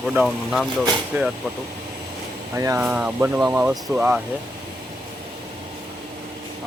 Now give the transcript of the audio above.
ગોડાઉનનું નામ તો છે અટપટું. અહીંયા બનવામાં વસ્તુ આ છે.